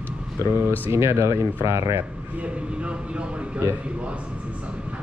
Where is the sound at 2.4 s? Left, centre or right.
Right.